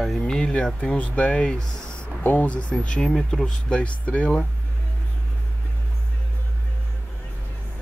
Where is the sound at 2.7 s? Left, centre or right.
Centre.